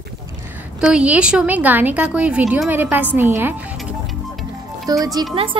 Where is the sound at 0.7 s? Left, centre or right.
Centre.